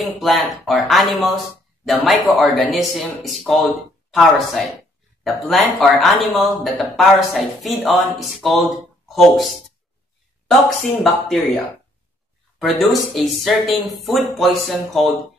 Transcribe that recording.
Plant or animals, the microorganism is called parasite. The plant or animal that the parasite feed on is called host. Toxin bacteria produce a certain food poison called